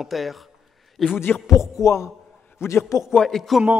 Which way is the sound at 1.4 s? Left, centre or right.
Left.